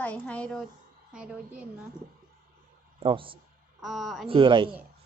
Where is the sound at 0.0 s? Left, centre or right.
Centre.